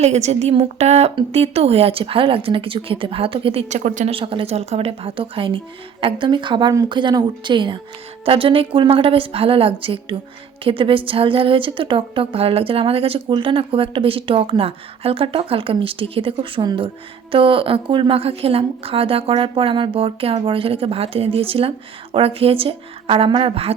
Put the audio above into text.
লেগেছে, দিয়ে মুখটা তেতো হয়ে আছে, ভালো লাগছে না কিছু খেতে, ভাতও খেতে ইচ্ছা করছে না। সকালে জলখাবারে ভাতও খাইনি, একদমই খাবার মুখে যেন উঠছেই না। তার জন্য এই কুল মাখাটা বেশ ভালো লাগছে, একটু খেতে বেশ ঝাল ঝাল হয়েছে তো, টক টক ভালো লাগছে। আর আমাদের কাছে কুলটা না খুব একটা বেশি টক না, হালকা টক হালকা মিষ্টি, খেতে খুব সুন্দর। তো কুল মাখা খেলাম। খাওয়া দাওয়া করার পর আমার বরকে, আমার বড় ছেলেকে ভাত এনে দিয়েছিলাম, ওরা খেয়েছে। আর আমার আর ভাত।